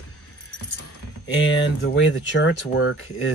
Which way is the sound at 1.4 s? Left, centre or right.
Left.